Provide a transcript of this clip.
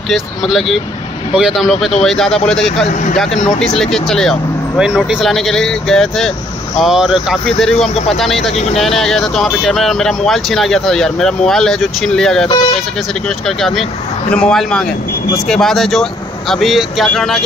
Case मतलब कि हो गया था हम लोग पे। तो वही दादा बोले थे कि जाकर नोटिस लेके चले आओ, वही नोटिस लाने के लिए गए थे और काफ़ी देरी हुआ, हमको पता नहीं था क्योंकि नया नया गया था। तो वहाँ पे कैमरा मेरा मोबाइल छीना गया था यार, मेरा मोबाइल है जो छीन लिया गया था। तो कैसे कैसे रिक्वेस्ट करके आदमी फिर मोबाइल मांगे। उसके बाद है जो अभी क्या करना है।